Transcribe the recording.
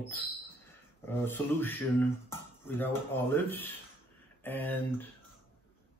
Solution with our olives and.